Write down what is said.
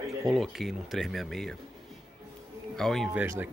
E coloquei num 366, ao invés